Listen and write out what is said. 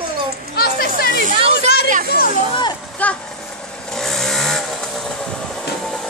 Asta e sărit! Sare acolo, bă! Da.